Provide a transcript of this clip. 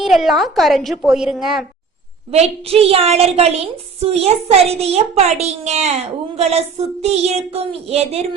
எல்லாம் கரைஞ்சு போயிருங்க. வெற்றியாளர்களின் சுயசரிதைய படிங்க. உங்களை சுத்தி இருக்கும்.